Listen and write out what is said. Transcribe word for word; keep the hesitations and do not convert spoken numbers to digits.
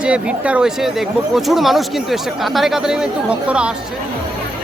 যে ভিড়টা রয়েছে দেখবো, প্রচুর মানুষ কিন্তু এসছে, কাতারে কাতারে কিন্তু ভক্তরা আসছে।